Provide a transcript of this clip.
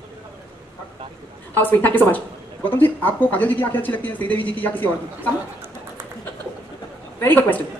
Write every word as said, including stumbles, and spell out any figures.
How sweet, thank you so much. Gautam ji, आपको काजल जी की आंखें अच्छी लगती हैं, श्रीदेवी जी की या किसी और की? Very good question.